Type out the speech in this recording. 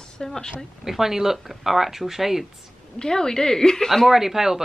So much like. We finally look our actual shades. Yeah, we do. I'm already pale, but